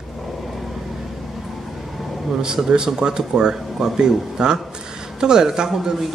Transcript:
O processador são 4 core com APU, tá? Então, galera, tá rodando o Windows.